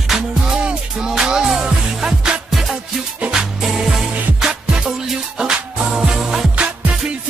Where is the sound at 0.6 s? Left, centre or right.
Centre.